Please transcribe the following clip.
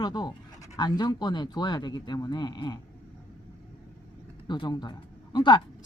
안정권에 두어야 되기 때문에 예. 요 정도요. 그러니까.